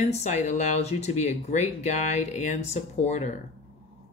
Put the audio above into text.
Insight allows you to be a great guide and supporter.